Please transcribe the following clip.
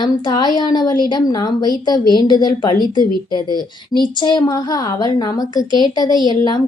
நம் தாயானவளிடம் நாம் வைத்த வேண்டுதல் பலித்து விட்டது. நிச்சயமாக அவள் நமக்கு கேட்டதை எல்லாம்.